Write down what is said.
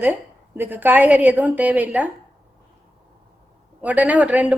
இதுக்கு காய்கறி எதுவும் தேவையில்லை. உடனே ஒரு 2